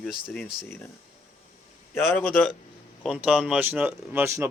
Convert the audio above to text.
Göstereyim size yine. Ya arabada kontağın marşına.